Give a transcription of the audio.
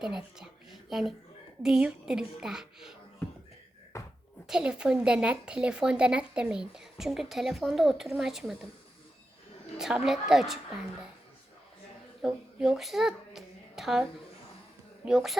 Atacağım. Yani duyup durup da telefondan at, telefondan at demeyin. Çünkü telefonda oturum açmadım. Tablette açık bende. Yoksa.